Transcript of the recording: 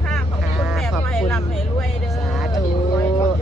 ค่ะ ขอบคุณแม่ ขอบคุณ ขอให้ร่ำให้รวยเด้อ สาธุ